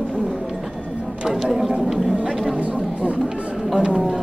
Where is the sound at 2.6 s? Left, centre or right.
Right.